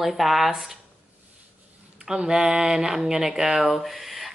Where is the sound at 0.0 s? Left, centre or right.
Centre.